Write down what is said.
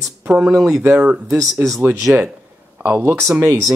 It's permanently there. This is legit. Looks amazing.